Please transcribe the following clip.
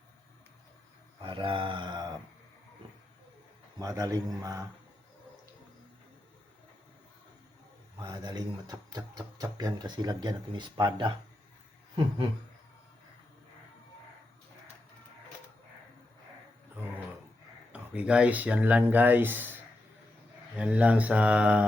Para madaling machap chap chap chap yan kasi lagyan natin ng espada. So, okay guys, yan lang guys. Yan lang sa.